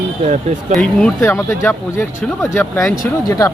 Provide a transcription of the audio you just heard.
Press এই মুহূর্তে আমাদের যা প্রজেক্ট ছিল বা যা প্ল্যান ছিল, যেটা।